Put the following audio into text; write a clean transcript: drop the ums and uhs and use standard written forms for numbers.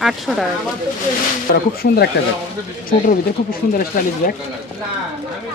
800 টাকা। খুব সুন্দর একটা ব্যাগ, ছোটোর ভিতরে খুব সুন্দর স্টাইলিশ ব্যাগ।